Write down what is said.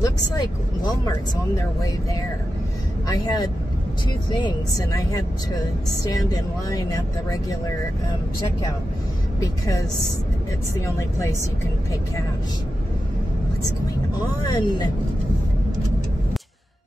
Looks like Walmart's on their way there. I had two things and I had to stand in line at the regular checkout because it's the only place you can pay cash. What's going on?